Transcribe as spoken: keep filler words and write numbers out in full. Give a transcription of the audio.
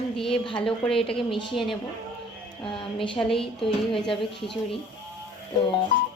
দিয়ে ভালো করে এটাকে মিশিয়ে নেব। মেশালেই তৈরি হয়ে যাবে খিচুড়ি। তো।